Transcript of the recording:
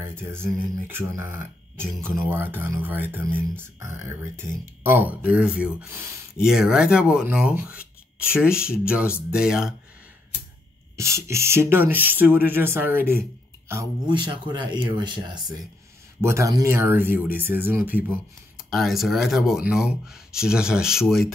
Right, you see me? Make sure not drink no water, no vitamins and everything. Oh, the review. Yeah, right about now, Trish just there. She done see the dress already. I wish I could have hear what she say. But I may review this, you see me, people? Alright, so right about now, she just a show it.